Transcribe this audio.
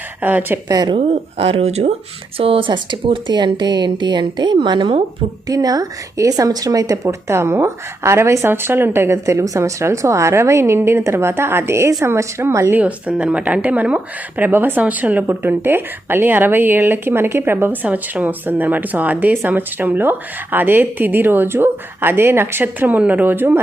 చెప్పారు ఆ రోజు. సో షష్ఠి పూర్తి అంటే ఏంటి అంటే, మనము పుట్టిన ఏ సంవత్సరం అయితే పుడతామో 60 సంవత్సరాలు ఉంటాయి కదా తెలుగు సంవత్సరాలు. సో 60 నిండిన తర్వాత అదే సంవత్సరం మళ్ళీ వస్తుందన్నమాట. అంటే మనము ప్రభవ సంవత్సరంలో పుట్టుంటే మళ్ళీ 60 ఏళ్ళకి మనకి ప్రభవ సంవత్సరం వస్తుందన్నమాట. సో అదే సంవత్సరంలో అదే తిథి రోజు అదే నక్షత్రం ఉన్న రోజు.